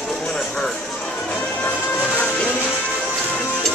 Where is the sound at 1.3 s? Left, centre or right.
Left.